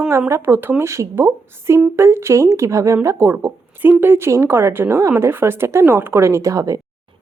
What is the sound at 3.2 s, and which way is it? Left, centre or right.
Speech, right.